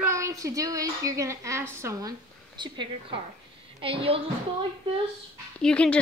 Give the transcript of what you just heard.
What you're going to do is you're going to ask someone to pick a card. And you'll just go like this. You can just